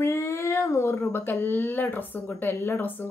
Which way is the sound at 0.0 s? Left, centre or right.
Left.